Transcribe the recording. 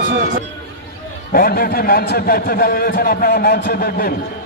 On duty মঞ্চের দায়িত্বে যারা রয়েছেন, আপনারা মঞ্চে দেখবেন।